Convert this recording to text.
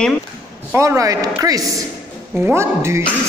All right, Chris, what do you